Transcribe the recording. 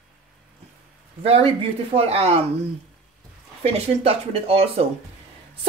Very beautiful finishing touch with it also.